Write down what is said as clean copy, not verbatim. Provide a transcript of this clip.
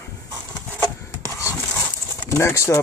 Next up